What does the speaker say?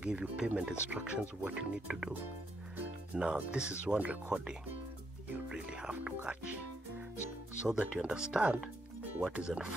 Give you payment instructions of what you need to do. Now, this is one recording you really have to catch so that you understand what is.